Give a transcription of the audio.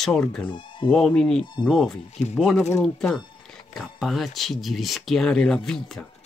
Sorgano uomini nuovi, di buona volontà, capaci di rischiare la vita.